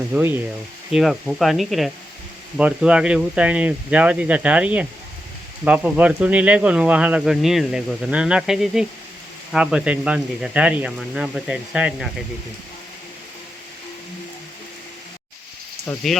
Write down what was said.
જોઈએ હવે કેવા ભૂકા નીકળે. ભરતું આગળ ઉતારીને જવા દીધા ઢારીએ. બાપુ ભરતું નહીં લાગ્યો ને વાહ લગન નીણ લાગ્યો તો ના નાખી દીધી. આ બધાને બાંધી દીધા ઢારિયામાં, ના બધાને સાઈડ નાખી દીધી. તો ધીરો.